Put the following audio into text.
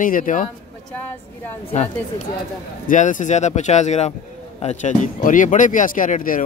नहीं देते हो? 50 ग्राम ज़्यादा से ज़्यादा। ज़्यादा से ज़्यादा 50 ग्राम। अच्छा जी, और ये बड़े प्याज क्या रेट दे रहे हो?